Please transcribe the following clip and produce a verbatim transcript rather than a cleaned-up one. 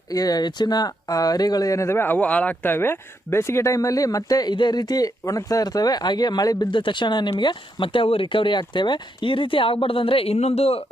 ಹೆಚ್ಚಿನ ಹರಿಗಳು ಏನಿದಾವೆ ಅವು ಹಾಳಾಗ್ತವೆ. ಬೇಸಿಗೆ ಟೈಮಲ್ಲಿ ಮತ್ತೆ ಇದೇ ರೀತಿ ಒಣಗ್ತಾ ಇರ್ತವೆ. ಹಾಗೆ ಮಳೆ ಬಿದ್ದ ತಕ್ಷಣ ನಿಮಗೆ ಮತ್ತೆ ಅವು ರಿಕವರಿ ಆಗ್ತವೆ. ಈ ರೀತಿ ಆಗಬಾರ್ದಂದ್ರೆ ಇನ್ನೊಂದು.